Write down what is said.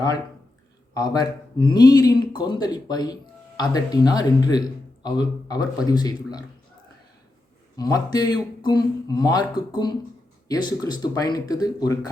அவர் நீரின் கொந்தளிப்பை அதட்டினார் என்று அவர் பதிவு செய்துள்ளார். மத்தேயுக்கும் மார்க்குக்கும் இயேசு கிறிஸ்து பயணித்தது ஒரு